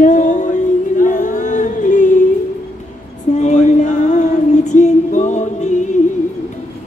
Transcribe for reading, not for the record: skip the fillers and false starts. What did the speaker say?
在哪里，在哪里见过你？